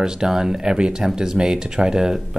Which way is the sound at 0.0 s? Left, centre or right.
Centre.